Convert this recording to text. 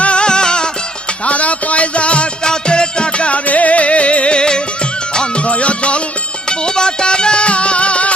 তারা পায় যাকাতের টাকা রে। অন্ধ অচল বোবা কানা।